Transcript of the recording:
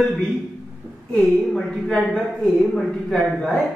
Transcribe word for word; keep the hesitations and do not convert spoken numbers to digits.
Will be A multiplied by A multiplied by.